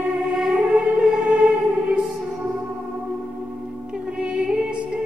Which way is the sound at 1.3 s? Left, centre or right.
Centre.